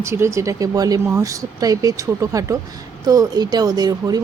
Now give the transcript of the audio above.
ছিল, যেটাকে বলে মহোৎসব টাইপের ছোটোখাটো। তো এটা ওদের হরি।